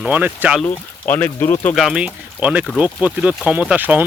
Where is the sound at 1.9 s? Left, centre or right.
Right.